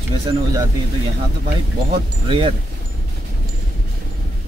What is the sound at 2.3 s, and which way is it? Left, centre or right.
Speech, right.